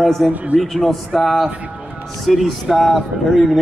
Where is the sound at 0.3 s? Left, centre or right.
Right.